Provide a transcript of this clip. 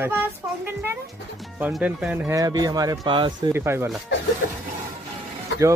पास fountain pen है? Fountain pen है अभी हमारे पास 35 वाला। जो।